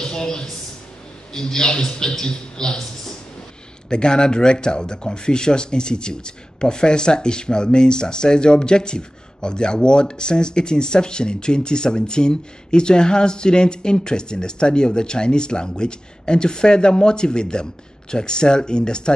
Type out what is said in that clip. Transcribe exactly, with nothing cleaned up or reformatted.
Performance in their respective classes. The Ghana director of the Confucius Institute, Professor Ishmael Mensah, says the objective of the award since its inception in twenty seventeen is to enhance students' interest in the study of the Chinese language and to further motivate them to excel in the study.